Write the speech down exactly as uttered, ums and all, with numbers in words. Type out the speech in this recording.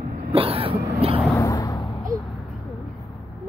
Eighteen.